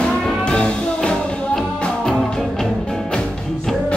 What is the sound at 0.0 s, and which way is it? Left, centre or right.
Music, centre.